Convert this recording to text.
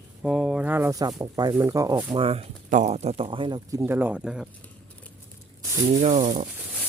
พอถ้าเราสับออกไปมันก็ออกมาต่อต่อต่อให้เรากินตลอดนะครับ อันนี้ก็